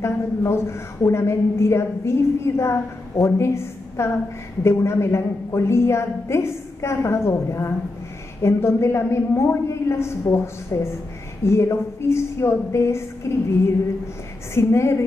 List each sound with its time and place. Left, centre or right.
0.0 s a woman's voice: left
14.5 s a woman's voice: left